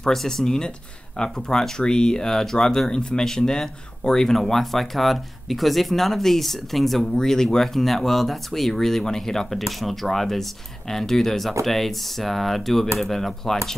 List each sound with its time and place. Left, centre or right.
0.0 s speech: centre